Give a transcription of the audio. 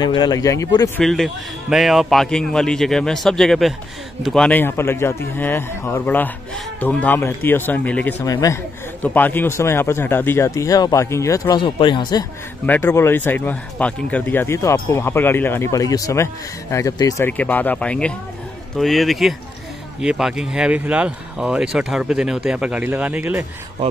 वगैरह लग जाएंगी पूरे फील्ड में और पार्किंग वाली जगह में सब जगह पे दुकानें यहाँ पर लग जाती हैं और बड़ा धूमधाम रहती है उस समय मेले के समय में। तो पार्किंग उस समय यहाँ पर से हटा दी जाती है और पार्किंग जो है थोड़ा सा ऊपर यहाँ से मेट्रोपोल वाली साइड में पार्किंग कर दी जाती है। तो आपको वहाँ पर गाड़ी लगानी पड़ेगी उस समय जब 23 तारीख के बाद आप आएंगे। तो ये देखिए ये पार्किंग है अभी फ़िलहाल और 118 रुपये देने होते हैं यहाँ पर गाड़ी लगाने के लिए। और